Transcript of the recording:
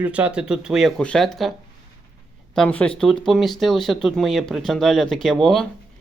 Включати тут твоя кушетка. Там щось тут помістилося, тут моє причандаля таке во.